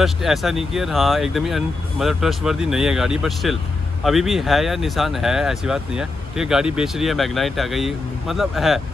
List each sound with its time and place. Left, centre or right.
0.0 s speech: centre